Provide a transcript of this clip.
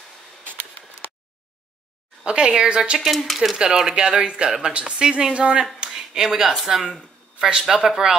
Okay, here's our chicken. Tim's got it all together. He's got a bunch of seasonings on it. And we got some fresh bell pepper.